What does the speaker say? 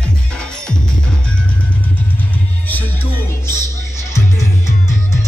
Santosh Patel.